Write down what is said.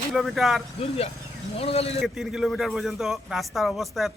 Kilometre 3 kilometre পর্যন্ত রাস্তার অবস্থা।